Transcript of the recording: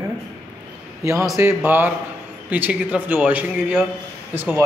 यहाँ से बाहर पीछे की तरफ जो वॉशिंग एरिया, इसको।